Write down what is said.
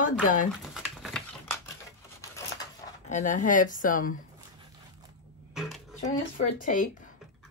All done. And I have some transfer tape.